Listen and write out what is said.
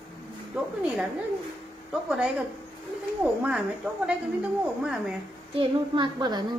จกอยู่นี่ล่ะ จกบ่ได้ก็มีแต่งูออกมาแหม จกบ่ได้ก็มีแต่งูออกมาแหม เจ๊นุชมักบ่ล่ะ